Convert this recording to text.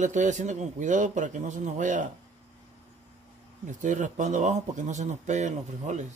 Le estoy haciendo con cuidado para que no se nos vaya. Le estoy raspando abajo para que no se nos peguen los frijoles.